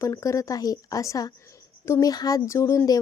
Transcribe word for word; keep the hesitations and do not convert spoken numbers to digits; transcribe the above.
पण करत आहे असा तुम्ही हात जोडून देवा.